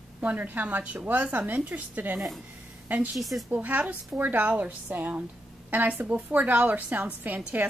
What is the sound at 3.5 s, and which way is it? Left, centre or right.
A woman's voice, right.